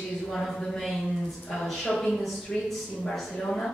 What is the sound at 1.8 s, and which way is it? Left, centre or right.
Speech, centre.